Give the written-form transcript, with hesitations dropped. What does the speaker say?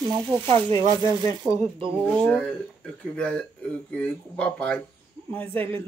Não vou fazer. O Azelzinho acordou. Eu queria ir com o papai. Mas ele